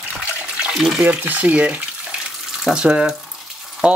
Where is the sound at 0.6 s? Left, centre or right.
Centre.